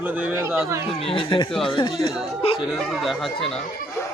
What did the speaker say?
দেখবে তারা শুধু মেয়েকে দেখতে পাবে, ঠিক আছে, ছেলেদের তো দেখাচ্ছে না।